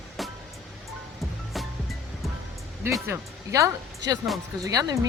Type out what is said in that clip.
Дивіться, я чесно вам скажу, я не вмію.